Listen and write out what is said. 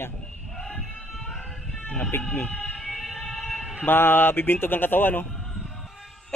Mga pygmy. Mabibintog ang katawan, no?